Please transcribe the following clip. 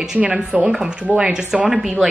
Itching and I'm so uncomfortable and I just don't want to be